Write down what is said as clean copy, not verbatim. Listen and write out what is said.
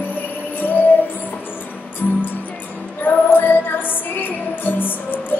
Now when I see you, it's so.